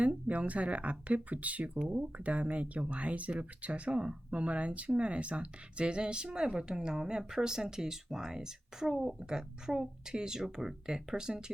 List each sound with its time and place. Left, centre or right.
0.0 s speech: right; by 11.5 s centre